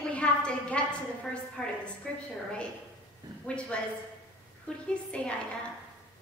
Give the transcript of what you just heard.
We have to get to the first part of the scripture, right? Which was, who do you say I am?